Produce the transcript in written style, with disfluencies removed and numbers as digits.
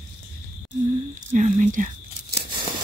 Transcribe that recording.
งามไหมจ้ะ